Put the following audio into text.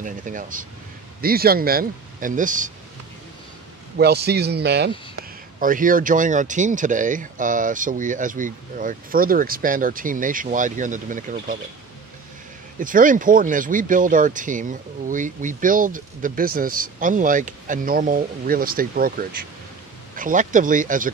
Anything else. These young men and this well-seasoned man are here joining our team today, as we further expand our team nationwide here in the Dominican Republic. It's very important as we build our team, we build the business unlike a normal real estate brokerage. Collectively as a